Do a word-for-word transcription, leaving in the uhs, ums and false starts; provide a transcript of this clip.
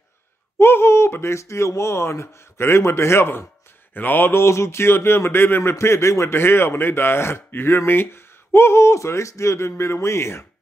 Woohoo! But they still won because they went to heaven. And all those who killed them and they didn't repent, they went to hell when they died. You hear me? Woohoo! So they still didn't really win.